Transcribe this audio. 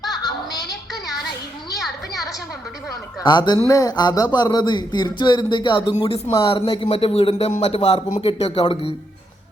അമ്മേനെയൊക്കെ ഞാൻ ഇനി അടുത്ത ഞായറാഴ്ച കൊണ്ടോട്ടി പോകാൻ നിൽക്കാം. അതന്നെ, അതാ പറഞ്ഞത്. തിരിച്ചു വരുമ്പോഴേക്ക് അതും കൂടി സ്മാരനാക്കി മറ്റേ വീടിന്റെ മറ്റേ വാർപ്പുമ്മ കെട്ടി വെക്കാം അവിടേക്ക്.